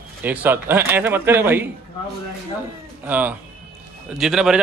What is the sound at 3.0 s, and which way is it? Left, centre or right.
A man's voice, centre.